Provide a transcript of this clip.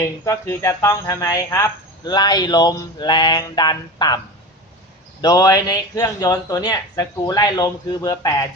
1ก็คือจะต้องทำไมครับ ไล่ลมแรงดันต่ำ โดยในเครื่องยนต์ตัวเนี้ยสกรูไล่ลมคือเบอร์ 8